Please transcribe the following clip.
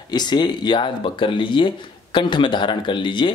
इसे याद कर लीजिए, कंठ में धारण कर लीजिए।